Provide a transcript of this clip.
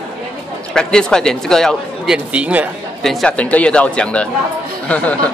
Practice 快点，这个要练习，因为等一下整个月都要讲的。